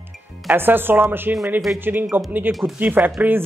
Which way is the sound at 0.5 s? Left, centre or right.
Right.